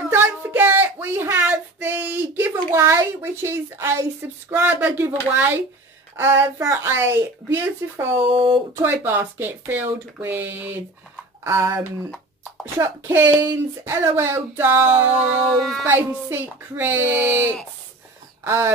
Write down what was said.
Don't forget, we have the giveaway, which is a subscriber giveaway for a beautiful toy basket filled with Shopkins, LOL dolls, Baby Secrets,